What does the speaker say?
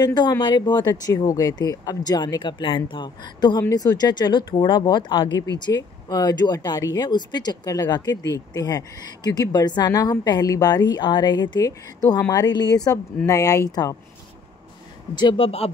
तो हमारे बहुत अच्छे हो गए थे। अब जाने का प्लान था तो हमने सोचा चलो थोड़ा बहुत आगे पीछे जो अटारी है उस पर चक्कर लगा के देखते हैं, क्योंकि बरसाना हम पहली बार ही आ रहे थे तो हमारे लिए सब नया ही था। जब अब आप।